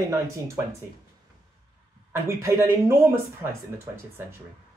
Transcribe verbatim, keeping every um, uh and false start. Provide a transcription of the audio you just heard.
In nineteen twenty. And we paid an enormous price in the twentieth century.